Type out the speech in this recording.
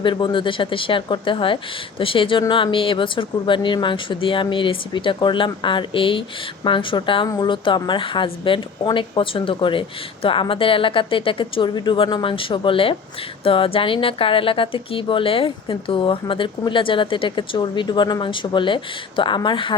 বন্ধুদের সাথে শেয়ার করতে হয়। তো সেই জন্য আমি এবছর কুরবানির মাংস দিয়ে আমি রেসিপিটা করলাম। আর এই মাংসটা মূলত আমার হাজব্যান্ড অনেক পছন্দ করে। তো আমাদের এলাকাতে এটাকে চর্বি ডুবানো মাংস বলে। তো জানি না কার এলাকাতে কি বলে, কিন্তু আমাদের কুমিল্লা জেলাতে এটাকে চর্বি ডুবানো মাংস বলে। তো আমার